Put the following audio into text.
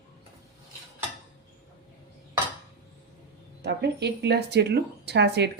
તો આપણે 1 ગ્લાસ જેટલું છાશ એડ.